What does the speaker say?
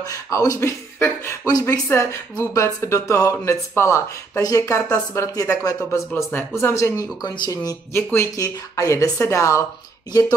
A už bych se vůbec do toho necpala. Takže karta smrt je takové to bezbolestné uzavření, ukončení, děkuji ti a jede se dál. Je to